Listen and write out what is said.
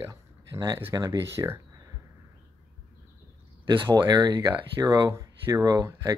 And that is going to be here. This whole area, you got hero, hero,